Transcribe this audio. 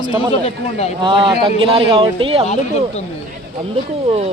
కస్టమర్లు ఎక్కువ ఉండే, ఇప్పుడు తగ్గినారు కాబట్టి అందుకు.